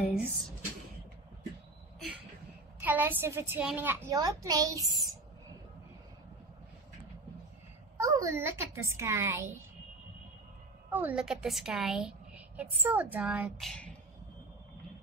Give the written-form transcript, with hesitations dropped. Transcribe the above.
Tell us if it's raining at your place. Oh, look at the sky. Oh, look at the sky. It's so dark.